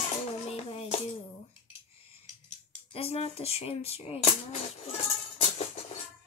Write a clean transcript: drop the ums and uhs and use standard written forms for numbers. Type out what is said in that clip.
They were made by a duo. That's not the same strain, and that was big.